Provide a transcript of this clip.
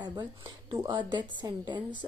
Liable to a death sentence.